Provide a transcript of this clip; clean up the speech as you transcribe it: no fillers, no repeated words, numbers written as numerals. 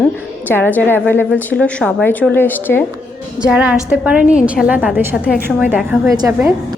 যারা যারা অ্যাভেলেবেল ছিল সবাই চলে এসছে। যারা আসতে পারেনি ইনশাল্লাহ তাদের সাথে একসময় দেখা হয়ে যাবে।